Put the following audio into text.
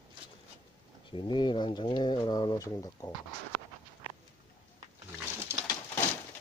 Sini lancenge ora ana sing teko.